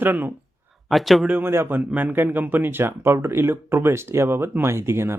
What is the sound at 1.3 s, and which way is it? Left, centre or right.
Speech, right.